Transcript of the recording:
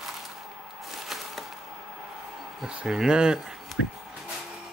Nothing in there.